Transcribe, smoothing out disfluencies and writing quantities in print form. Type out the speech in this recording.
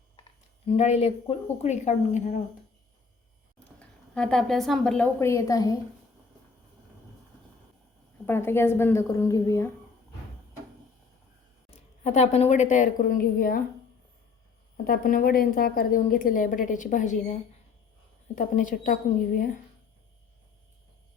डाळीला एक उकळी काढून घेणार आहोत. आता आपल्या सांबारला उकळी येत आहे. आपण आता गॅस बंद करून घेऊया. आता आपण वडे तयार करून घेऊया. आता आपण वड्यांचा आकार देऊन घेतलेला आहे बटाट्याची भाजीला. आता आपण याच्यात टाकून घेऊया.